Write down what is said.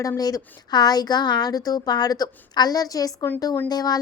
లేదు. హాయిగా ఆడుతూ పాడుతూ అల్లరి చేసుకుంటూ ఉండేవాళ్ళు.